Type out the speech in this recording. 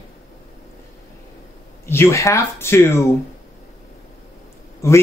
You have to leave.